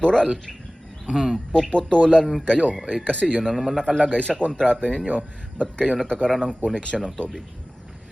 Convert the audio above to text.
Natural, puputulan kayo. Eh, kasi yun ang naman nakalagay sa kontrata ninyo. Ba't kayo nagkakaroon ng koneksyon ng tubig?